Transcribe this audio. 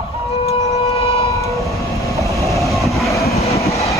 (no speech)